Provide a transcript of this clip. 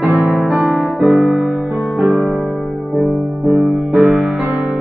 (no speech)